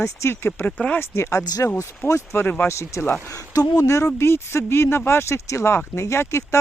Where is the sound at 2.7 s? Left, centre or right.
Left.